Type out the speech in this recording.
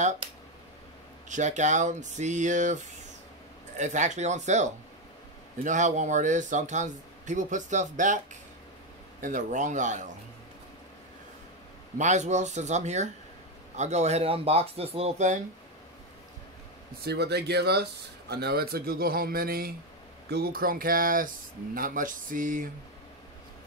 Check out and see if it's actually on sale. You know how Walmart is. Sometimes people put stuff back in the wrong aisle. Might as well, since I'm here, I'll go ahead and unbox this little thing and see what they give us. I know it's a Google Home Mini, Google Chromecast, not much to see.